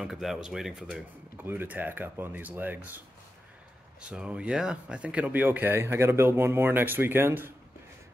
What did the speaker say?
Of that was waiting for the glue to tack up on these legs. So yeah, I think it'll be okay. I got to build one more next weekend.